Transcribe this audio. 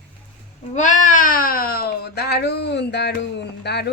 Wow, দারুণ দারুণ দারুণ।